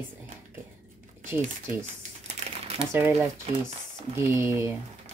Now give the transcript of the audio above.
Cheese, cheese. Mozzarella cheese. Gi.